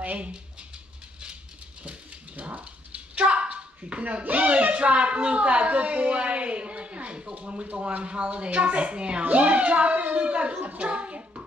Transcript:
Drop. Drop. Treat the nose. Good drop, Luca. Good boy. When we go on holidays Drop it. Now. Good drop it, Luca. Good drop.